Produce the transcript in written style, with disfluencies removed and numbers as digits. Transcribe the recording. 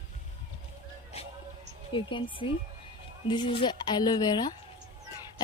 You can see this is a aloe vera.